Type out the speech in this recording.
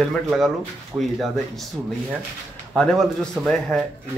Helmet लगा लो, कोई ज़्यादा इशू नहीं है। आने वाला जो समय है।